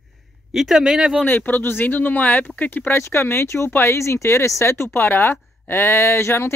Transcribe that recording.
E também, né, Volnei, produzindo numa época que praticamente o país inteiro, exceto o Pará, já não tem.